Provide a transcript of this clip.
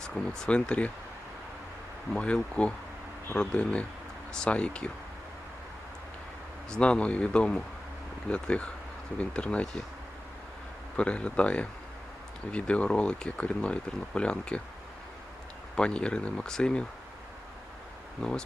Цвинтарі могилку родини Саїків. Знану і відому для тих, хто в інтернеті переглядає відеоролики корінної тернополянки пані Ірини Максимів. Ну ось.